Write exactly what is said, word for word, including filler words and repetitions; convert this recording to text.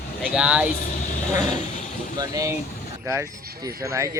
Hey guys, good morning. Guys, station આવી.